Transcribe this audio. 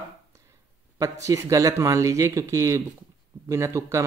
25 गलत मान लीजिए, क्योंकि बिना तुक्का।